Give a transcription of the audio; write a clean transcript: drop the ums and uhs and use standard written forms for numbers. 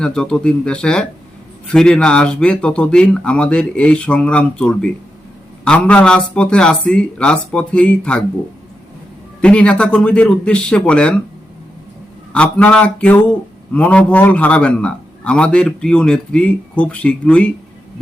যতদিন দেশে ফিরে না আসবে ততদিন আমাদের এই সংগ্রাম চলবে। আমরা রাজপথে আছি, রাজপথেই থাকব। তিনি নেতাকর্মীদের উদ্দেশ্যে বলেন, আপনারা কেউ মনোবল হারাবেন না। আমাদের প্রিয় নেত্রী খুব শীঘ্রই।